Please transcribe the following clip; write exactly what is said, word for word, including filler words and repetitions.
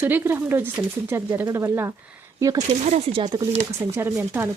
సూర్యగ్రహం రోజు శని సంచారం జరగడం వల్ల ఈ యొక్క సింహరాశి జాతకులు ఈ యొక్క సంచారం ఎంత అను.